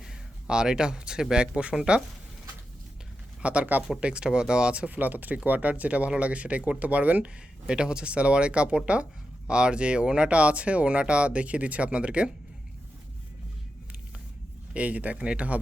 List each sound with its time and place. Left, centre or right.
0.0 s speech: centre
3.4 s speech: right
4.9 s speech: right
7.7 s speech: right
14.7 s speech: right